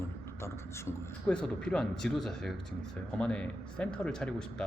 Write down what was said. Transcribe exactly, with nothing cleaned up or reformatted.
또 따로 다니신 거예요? 축구에서도 필요한 지도자 자격증이 있어요. 저만의 센터를 차리고 싶다.